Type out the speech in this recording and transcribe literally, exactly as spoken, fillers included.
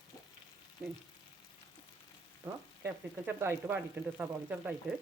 ഇപ്പോൾ ക്യാപ്സിക്കം ചെറുതായിട്ട് വാടിയിട്ടുണ്ട്, സവാള ചെറുതായിട്ട്.